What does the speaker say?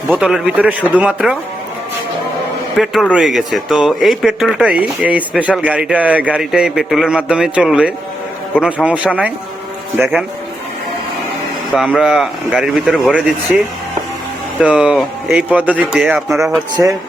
বোতলের ভিতরে শুধুমাত্র পেট্রোল রয়ে গেছে। তো এই পেট্রোলটাই এই স্পেশাল গাড়িটাই পেট্রোলের মাধ্যমে চলবে, কোনো সমস্যা নাই। দেখেন, তো আমরা গাড়ির ভিতরে ভরে দিচ্ছি। তো এই পদ্ধতিতে আপনারা হচ্ছে